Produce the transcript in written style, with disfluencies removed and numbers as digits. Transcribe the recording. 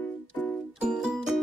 (no speech)